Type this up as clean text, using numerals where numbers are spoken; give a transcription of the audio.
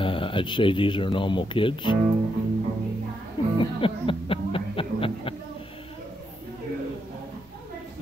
I'd say these are normal kids.